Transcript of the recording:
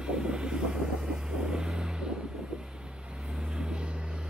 (no speech)